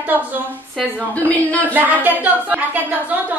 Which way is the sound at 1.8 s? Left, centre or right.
Right.